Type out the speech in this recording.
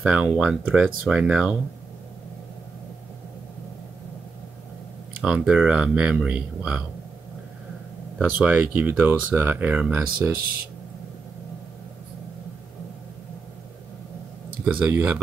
Found one threads right now under memory. Wow. That's why I give you those error message, because you have